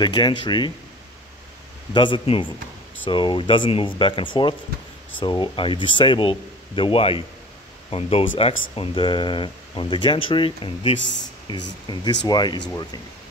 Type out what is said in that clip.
The gantry doesn't move, so it doesn't move back and forth. So I disable the Y on those X on the gantry, and this Y is working.